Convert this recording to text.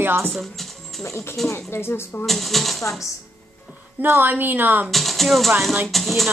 Awesome. But you can't. There's no spawners in Xbox. No, I mean, Herobrine, like, you know.